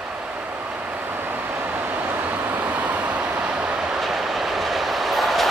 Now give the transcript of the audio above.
(no speech)